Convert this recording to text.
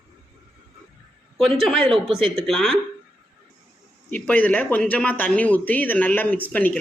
கொஞ்சமாக இதில் உப்பு சேர்த்துக்கலாம். இப்போ இதில் கொஞ்சமாக தண்ணி ஊற்றி இதை நல்லா மிக்ஸ் பண்ணிக்கலாம்.